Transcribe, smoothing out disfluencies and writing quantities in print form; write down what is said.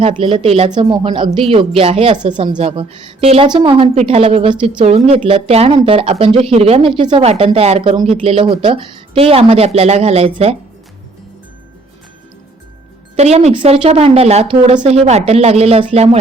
घातलेलं तेलाचं मोहन अगदी योग्य आहे असं समजावं. तेलाचं मोहन पिठाला व्यवस्थित चोळून घेतलं. त्यानंतर आपण जे हिरव्या मिरचीचं वाटण तयार करून घेतलेलं होतं ते यामध्ये आपल्याला घालायचं आहे. तर या मिक्सरच्या भांड्याला थोडंसं हे वाटण लागलेलं असल्यामुळे.